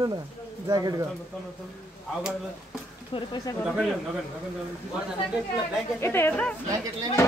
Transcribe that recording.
ज्याकेटको। थोरै पैसा यता हेर्दा।